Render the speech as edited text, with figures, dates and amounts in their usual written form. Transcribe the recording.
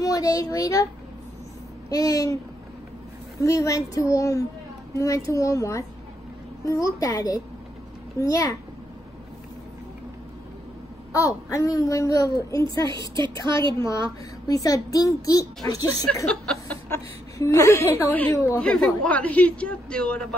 More days later, and then we went to Walmart. We looked at it, and yeah. Oh, I mean, when we were inside the Target mall, we saw Dinky. I just we went to Walmart. What are you just doing about?